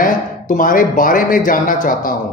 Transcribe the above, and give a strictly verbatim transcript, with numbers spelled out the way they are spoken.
मैं तुम्हारे बारे में जानना चाहता हूं।